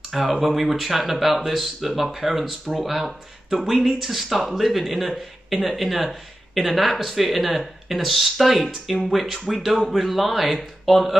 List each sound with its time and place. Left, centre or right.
0.1 s speech: centre